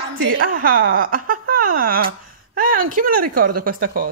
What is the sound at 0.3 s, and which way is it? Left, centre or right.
Speech, right.